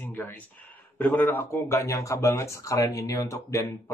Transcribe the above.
Guys. Bener-bener aku gak nyangka banget sekeren ini untuk Dan.